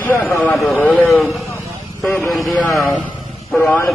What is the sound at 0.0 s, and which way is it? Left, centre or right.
A man's voice, left.